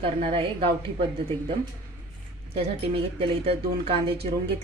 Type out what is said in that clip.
करणार आहे, गावठी पद्धत एकदम. त्यासाठी मी घेतलेलं इथं 2 कांदे चिरून घेतले.